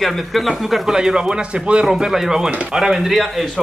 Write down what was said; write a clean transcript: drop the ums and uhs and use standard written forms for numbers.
Que al mezclar el azúcar con la hierbabuena se puede romper la hierbabuena. Ahora vendría el